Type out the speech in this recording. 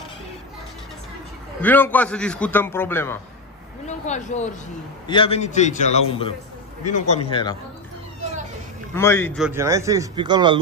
Vino încoa să discutăm problema. Vino încoa, Georgi. Ia veniți aici, la umbră. Vino încoa, Mihaela. Măi, Georgiana, hai să explicăm la